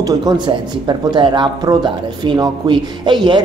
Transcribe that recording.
I consensi per poter approdare fino a qui. E ieri